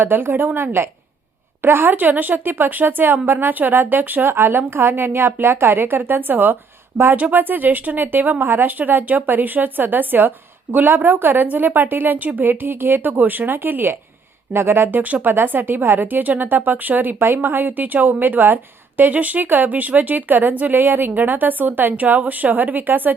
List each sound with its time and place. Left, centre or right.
0.0 s a woman's voice: right